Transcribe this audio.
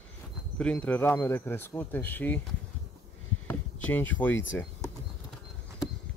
Printre ramele crescute și 5 foițe.